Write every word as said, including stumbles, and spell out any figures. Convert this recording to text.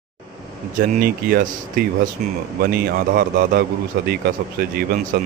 जननी की अस्थि भस्म बनी आधार, दादा गुरु सदी का सबसे जीवंत संत।